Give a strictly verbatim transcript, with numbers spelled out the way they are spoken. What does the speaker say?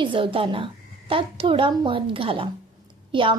शिजवताना त्यात थोडा मध घाला. या.